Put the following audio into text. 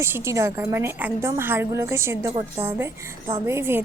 City দরকার, মানে একদম হাড়গুলোকে সেদ্ধ করতে হবে, তবেই।